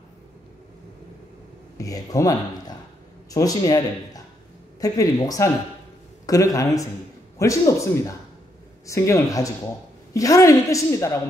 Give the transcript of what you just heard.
이게 교만입니다. 조심해야 됩니다. 특별히 목사는 그럴 가능성이 훨씬 높습니다. 성경을 가지고 이게 하나님의 뜻입니다라고.